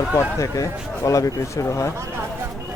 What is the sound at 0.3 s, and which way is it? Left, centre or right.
Speech, left.